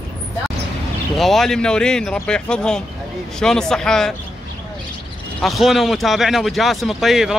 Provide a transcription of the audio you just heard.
الغوالي منورين، ربي يحفظهم. شلون الصحة؟ أخونا ومتابعنا أبو جاسم الطيب.